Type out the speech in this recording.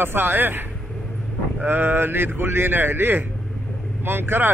نصائح اللي تقول لنا عليه ما نكره.